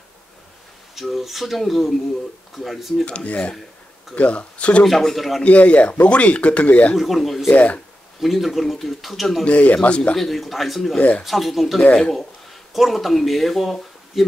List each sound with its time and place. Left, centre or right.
0.9 s speech: centre
3.3 s speech: left
4.8 s speech: centre
5.4 s speech: left
7.0 s speech: centre
7.4 s speech: left
8.2 s speech: centre
9.4 s speech: left
10.1 s speech: centre